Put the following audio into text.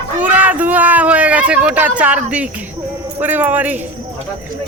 পুরা ধোঁয়া হয়ে গেছে গোটা চারদিক। ওরে বাবারে।